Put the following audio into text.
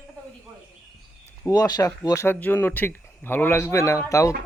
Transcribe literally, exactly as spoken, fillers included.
কুয়াশা, কুয়াশার জন্য ঠিক ভালো লাগবে না, তাও।